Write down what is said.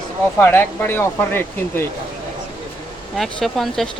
Offer, একবারে offer rate কিন্তু এটা। 150।